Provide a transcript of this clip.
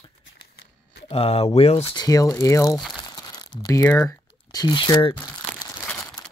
Whale's Tail Ale beer t-shirt.